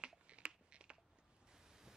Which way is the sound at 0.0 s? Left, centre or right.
Right.